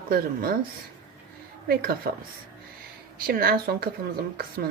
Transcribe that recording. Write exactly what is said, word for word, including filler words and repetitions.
Kulaklarımız ve kafamız. Şimdi en son kafamızın bu kısmını